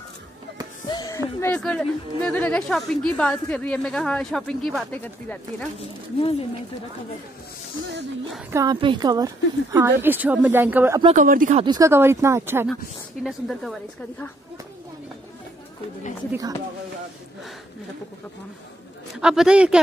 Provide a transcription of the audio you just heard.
मेरे को लगा शॉपिंग की बात कर रही है, मैं कहा हाँ शॉपिंग की बातें करती रहती है ना। कहाँ पे कवर? हाँ इस शॉप में जाएंगे कवर। अपना कवर दिखा दो, इसका कवर इतना अच्छा है ना, इतना सुंदर कवर है इसका, दिखा ऐसे दिखा। अब पता है क्या।